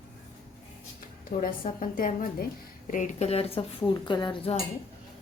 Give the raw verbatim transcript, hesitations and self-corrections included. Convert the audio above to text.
थोडासा आपण त्यामध्ये रेड कलरचा फूड कलर जो आहे.